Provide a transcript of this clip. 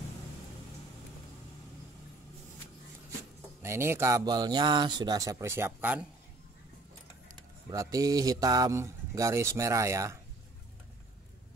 Nah, ini kabelnya sudah saya persiapkan. Berarti hitam garis merah ya.